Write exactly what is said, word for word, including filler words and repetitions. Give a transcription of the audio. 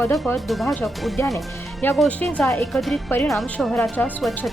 पदपथ, दुभाजक, उद्याने या गोष्टींचा एकत्रित परिणाम शहराच्या स्वच्छते.